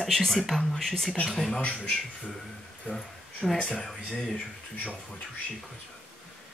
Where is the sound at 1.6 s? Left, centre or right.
Left.